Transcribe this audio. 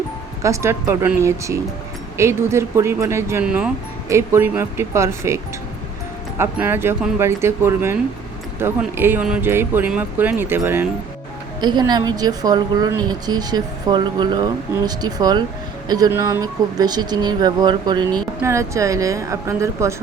Custard powder নিয়েছি। এই দুধের পরিমাণের জন্য এই পরিমাপটি পারফেক্ট। আপনারা যখন বাড়িতে করবেন তখন এই অনুযায়ী পরিমাপ করে নিতে পারেন। এখানে আমি যে ফলগুলো নিয়েছি সে ফলগুলো মিষ্টি ফল, এজন্য আমি খুব বেশি চিনির ব্যবহার করিনি। আপনারা চাইলে আপনাদের পছন্দ।